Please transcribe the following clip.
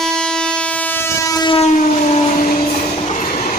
(no speech)